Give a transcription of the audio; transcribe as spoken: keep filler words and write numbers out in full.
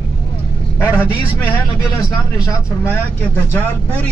और हदीस में है, नबी अलैहिस्सलाम ने इरशाद फरमाया कि दज्जाल पूरी।